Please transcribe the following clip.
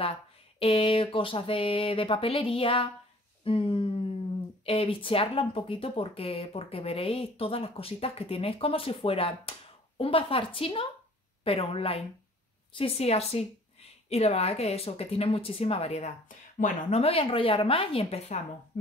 Cosas de papelería, bichearla un poquito porque veréis todas las cositas que tiene. Es como si fuera un bazar chino, pero online. Sí, sí, así. Y la verdad que eso, que tiene muchísima variedad. Bueno, no me voy a enrollar más y empezamos.